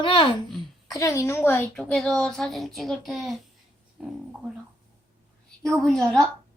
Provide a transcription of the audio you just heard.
그냥 있는 거야. 이쪽에서 사진 찍을 때 쓰는 거라고. 이거 뭔지 알아?